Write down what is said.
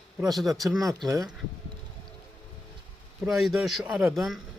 Burası da tırnaklı. Burayı da şu aradan.